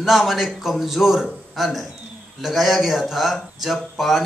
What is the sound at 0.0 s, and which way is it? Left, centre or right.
Speech, centre.